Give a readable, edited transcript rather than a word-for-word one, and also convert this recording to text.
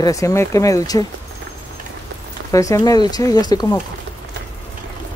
Recién me duché. Recién me duché y ya estoy como...